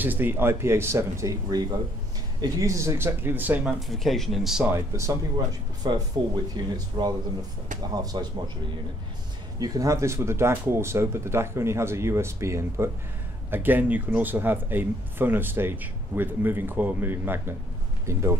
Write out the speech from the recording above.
This is the IPA 70 Revo. It uses exactly the same amplification inside, but some people actually prefer full width units rather than a half-size modular unit. You can have this with a DAC also, but the DAC only has a USB input. Again, you can also have a phonostage with a moving coil, moving magnet inbuilt.